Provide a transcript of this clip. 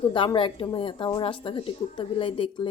তো দামড়া একটা মাইয়া, তাও রাস্তাঘাটে কুত্তা বিলাই দেখলে।